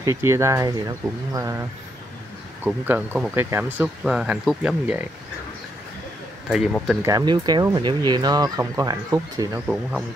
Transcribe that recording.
Khi chia tay thì nó cũng cần có một cái cảm xúc hạnh phúc giống như vậy. Tại vì một tình cảm níu kéo mà nếu như nó không có hạnh phúc thì nó cũng không.